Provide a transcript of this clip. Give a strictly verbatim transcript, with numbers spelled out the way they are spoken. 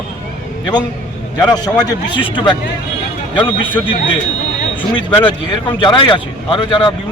এবং যারা সমাজে বিশিষ্ট ব্যক্তি, যেমন বিশ্বজিৎ দে, সুমিত ব্যানার্জি, এরকম যারাই আছে, আরও যারা বিভিন্ন।